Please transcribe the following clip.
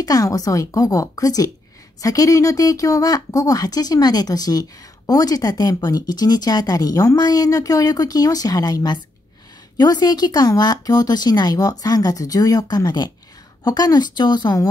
間遅い午後9時、酒類の提供は午後8時までとし、応じた店舗に1日あたり4万円の協力金を支払います。要請期間は京都市内を3月14日まで、他の市町村を